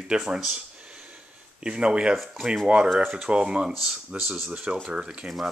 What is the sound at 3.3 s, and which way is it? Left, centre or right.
Speech, right.